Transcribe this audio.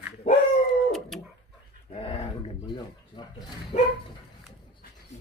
야, 근데 뭐요? 지갑도.